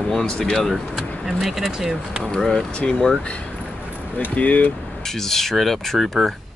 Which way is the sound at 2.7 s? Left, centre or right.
Left.